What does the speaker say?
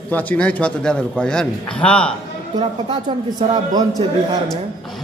तोरा चिन्है छौ तऽ दए देलको है ने? हाँ। तोरा पता छौ ने कि शराब बंद छै बिहार में?